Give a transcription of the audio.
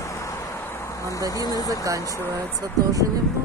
Мандарины заканчиваются тоже немного.